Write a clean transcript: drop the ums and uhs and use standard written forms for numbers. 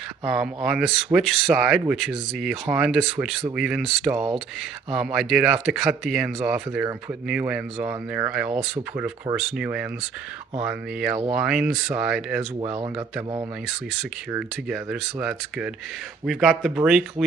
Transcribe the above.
On the switch side, which is the Honda switch that we've installed, I did have to cut the ends off of there and put new ends on there. I also put, of course, new ends on the line side as well and got them all nicely secured together, so that's good. We've got the brake